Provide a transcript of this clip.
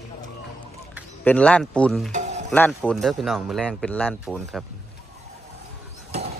เป็นลานปูน ลานปูนเด้อพี่น้อง มื้อแลงเป็นลานปูนครับ